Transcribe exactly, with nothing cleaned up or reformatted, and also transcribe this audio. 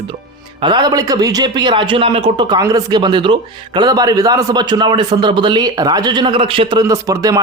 ಅದಾದ ಬಳಿಕ ಬಿಜೆಪಿಗೆ ರಾಜೀನಾಮೆ ಕೊಟ್ಟು ಕಾಂಗ್ರೆಸ್ಗೆ ಬಂದಿದ್ರು. ಕಳೆದ ಬಾರಿ ವಿಧಾನಸಭಾ ಚುನಾವಣೆ ಸಂದರ್ಭದಲ್ಲಿ ರಾಜಾಜಿನಗರ ಕ್ಷೇತ್ರದಿಂದ ಸ್ಪರ್ಧೆ.